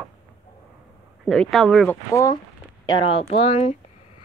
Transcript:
이따 물 먹고 여러분.